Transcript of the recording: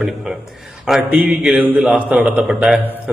பண்ணிப்பாங்க. ஆனால் டிவிக்கிலிருந்து லாஸ்ட்டாக நடத்தப்பட்ட